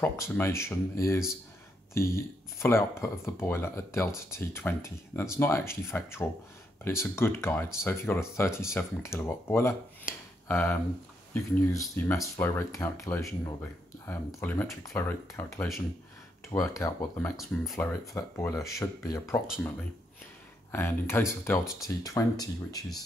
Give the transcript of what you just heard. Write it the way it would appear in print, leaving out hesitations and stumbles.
Approximation is the full output of the boiler at delta T20. That's not actually factual, but it's a good guide. So if you've got a 37 kilowatt boiler, you can use the mass flow rate calculation or the volumetric flow rate calculation to work out what the maximum flow rate for that boiler should be approximately. And in case of delta T20, which is